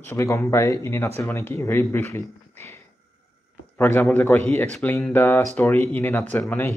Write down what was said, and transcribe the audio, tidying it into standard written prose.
চবেই গম পায় ইন এ নাটচেল মানে কি, very briefly. For example যে কয়, "He explain the story in a nutshell", মানে।